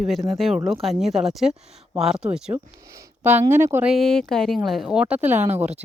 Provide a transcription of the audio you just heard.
വരുന്നതേ ഉള്ളൂ. കഞ്ഞി തിളച്ച് വാർത്തു വെച്ചു. അപ്പം അങ്ങനെ കുറേ കാര്യങ്ങൾ ഓട്ടത്തിലാണ് കുറച്ച്.